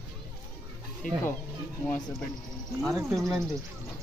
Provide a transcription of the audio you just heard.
ठीक हो वहाँ से बैठ। আরেক টেবিল লাইন দে।